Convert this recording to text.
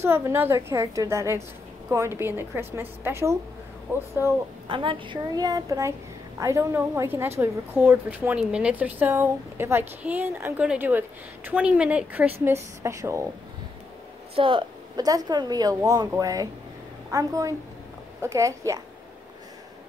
Also have another character that is going to be in the Christmas special. Also, I'm not sure yet, but I don't know if I can actually record for 20 minutes or so. If I can, I'm going to do a 20-minute Christmas special. So, but that's going to be a long way. Okay, yeah.